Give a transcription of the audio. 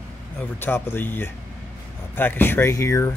Over top of the package tray here.